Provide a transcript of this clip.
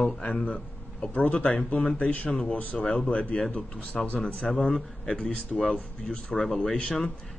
And a prototype implementation was available at the end of 2007, at least well used for evaluation.